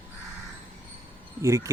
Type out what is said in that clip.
இருக்கிற.